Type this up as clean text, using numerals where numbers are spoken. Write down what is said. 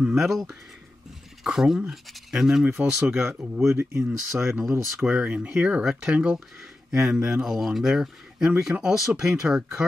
Metal, chrome, and then we've also got wood inside and a little square in here, a rectangle, and then along there. And we can also paint our